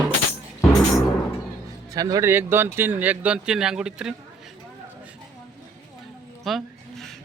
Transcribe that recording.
ಚಂದ ಹೊಡ್ರಿ. ಏಕ್ ದೋನ್ ತೀನ್, ಏಕ್ ದೋನ್ ತೀನ್ ಹೆಂಗೆ ಹೊಡಿತ್ರಿ? ಹಾಂ.